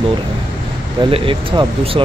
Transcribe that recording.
Floor है। पहले एक था, अब दूसरा।